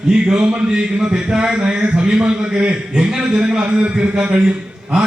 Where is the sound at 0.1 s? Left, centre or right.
Right.